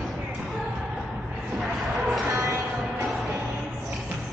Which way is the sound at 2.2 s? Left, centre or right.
Right.